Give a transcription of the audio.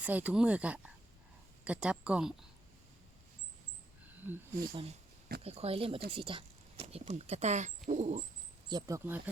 ใส่ถุงมือกะจับกล้อง นี่ก่อนนี่ ค่อยๆ เล็มเอาจังซี่จ้ะ ไปปุ่นกระตา อู้ เหยียบดอกน้อยเพิ่น